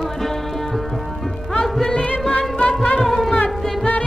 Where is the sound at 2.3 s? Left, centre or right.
Left.